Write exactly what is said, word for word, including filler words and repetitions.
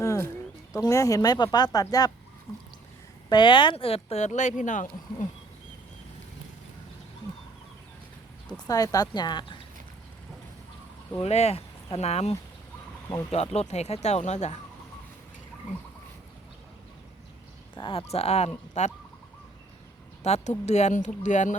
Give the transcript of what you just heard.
อ ตรงเนี้ยเห็นไหมป้าป้าตัดหญ้า แปนเอิดเติดเลยพี่น้องอืม ตุกไส้ตัดหญ้า ดูแลสนาม หมองจอดรถให้ข้าเจ้าเนาะจ้ะ อืม สะอาดสะอ้านตัด ตัดทุกเดือนทุกเดือน